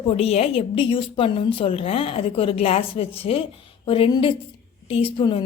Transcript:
பொடியை எப்படி யூஸ் பண்ணணும்னு சொல்கிறேன். அதுக்கு ஒரு கிளாஸ் வச்சு ஒரு 2 டீஸ்பூன்.